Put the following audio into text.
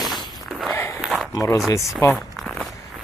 Морозець спав.